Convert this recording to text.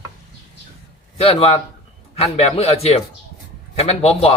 เชิญว่าหั่นแบบมืออาชีพ ให้มันผมบอก